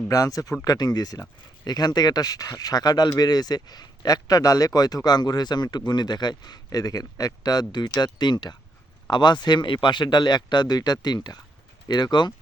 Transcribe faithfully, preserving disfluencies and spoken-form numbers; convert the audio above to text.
ব্রাঞ্চে fruit cutting দিয়েছিলাম। এখান থেকে একটা শাখা ডাল বেরিয়েছে। একটা ডালে কয় থোকা আঙ্গুর হয়েছে আমি একটু গুনে দেখাই। এই দেখেন, একটা, দুইটা, তিনটা। আবার সেম এই পাশের ডালে একটা, দুইটা, তিনটা, এরকম।